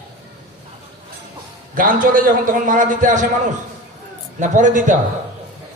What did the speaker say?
গান চলে যখন তখন মালা দিতে আসে মানুষ, না পরে দিতে হয়?